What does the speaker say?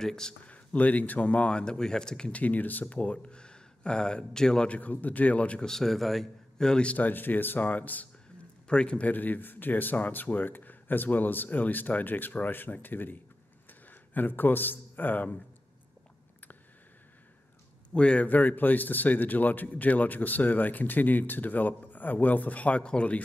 Projects leading to a mine that we have to continue to support. The Geological Survey, early-stage geoscience, pre-competitive geoscience work, as well as early-stage exploration activity. And of course, we're very pleased to see the Geological Survey continue to develop a wealth of high-quality